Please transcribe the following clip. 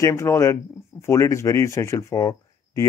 Came to know that folate is very essential for DNA.